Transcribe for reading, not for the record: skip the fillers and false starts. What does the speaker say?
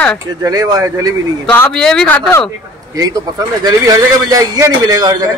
ये जलेबा है, जलेबी नहीं है। तो आप ये भी खाते हो? यही तो पसंद है। जलेबी हर जगह मिल जाएगी, ये नहीं मिलेगा हर जगह।